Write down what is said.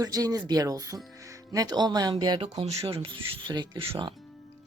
Göreceğiniz bir yer olsun. Net olmayan bir yerde konuşuyorum sürekli şu an.